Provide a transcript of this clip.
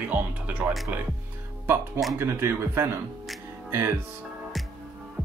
Onto the dried glue. But what I'm going to do with Venom is